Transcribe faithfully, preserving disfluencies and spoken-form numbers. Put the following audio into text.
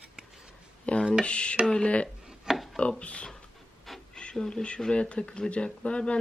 Yani şöyle, ops. Şöyle şuraya takılacaklar. Ben